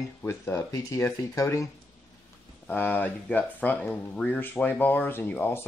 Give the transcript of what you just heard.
With PTFE coating. You've got front and rear sway bars, and you also